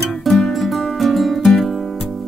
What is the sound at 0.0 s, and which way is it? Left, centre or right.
Music, centre.